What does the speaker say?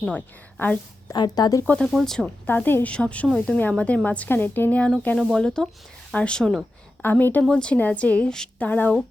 নয়। আর আর তাদের কথা বলছো, তাদের সবসময় তুমি আমাদের মাঝখানে টেনে আনো কেন বলো তো? আর শোনো, আমি এটা বলছি না যে তারাও।